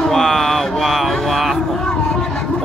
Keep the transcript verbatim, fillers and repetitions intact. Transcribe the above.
Wow, wow, wow.